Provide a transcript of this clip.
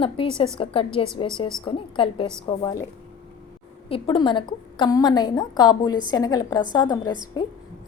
పీసెస్గా కట్ చేసి వేసేసుకొని కలిపేసుకోవాలి. ఇప్పుడు మనకు కమ్మనైన కాబూలీ శనగల ప్రసాదం రెసిపీ.